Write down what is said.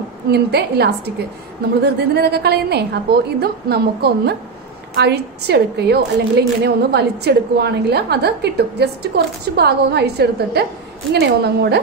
ഇങ്ങനത്തെ ഇലാസ്റ്റിക് നമ്മൾ വെറുതെ ഇതിനൊക്കെ കളയുന്നേ. അപ്പോൾ ഇതും നമുക്കൊന്ന് അഴിച്ചെടുക്കുകയോ അല്ലെങ്കിൽ ഇങ്ങനെ ഒന്ന് വലിച്ചെടുക്കുവാണെങ്കിൽ അത് കിട്ടും. ജസ്റ്റ് കുറച്ച് ഭാഗം ഒന്ന് അഴിച്ചെടുത്തിട്ട് ഇങ്ങനെ ഒന്ന് അങ്ങോട്ട്.